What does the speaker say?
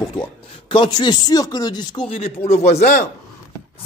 Pour toi. Quand tu es sûr que le discours il est pour le voisin,